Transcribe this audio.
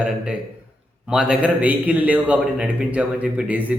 అంటే మా దగ్గర వెహికల్ లేవు కాబట్టి నడిపించామని చెప్పి డీజీపీ.